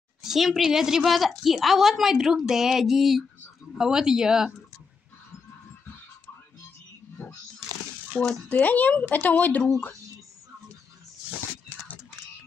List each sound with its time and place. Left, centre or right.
0.2 s a woman's voice: centre
8.2 s a woman's voice: centre
8.5 s speech: left